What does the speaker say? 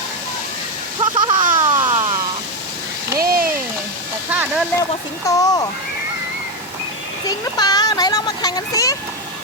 ฮ่าฮ่าฮ่า นี่ แต่ข้าเดินเร็วกว่าสิงโต จริงหรือเปล่า ไหนลองมาแข่งกันสิ